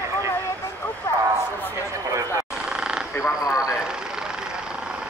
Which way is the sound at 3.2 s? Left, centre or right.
Left.